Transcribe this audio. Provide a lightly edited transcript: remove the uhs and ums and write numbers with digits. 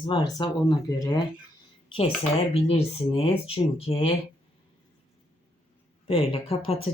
Varsa ona göre kesebilirsiniz. Çünkü böyle kapatacağım.